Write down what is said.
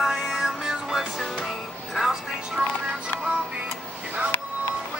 I am is what's in me, and I'll stay strong, that's who I'll be. And I will always.